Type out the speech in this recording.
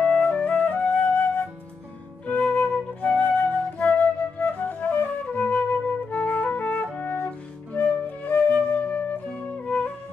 (no speech)